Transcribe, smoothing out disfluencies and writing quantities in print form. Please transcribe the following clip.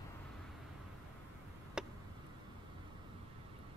(no speech)